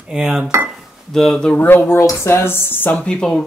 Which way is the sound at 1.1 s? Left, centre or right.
Centre.